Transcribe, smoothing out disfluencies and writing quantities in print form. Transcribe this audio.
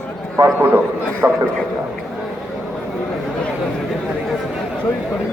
Passport office, Cox's Bazar.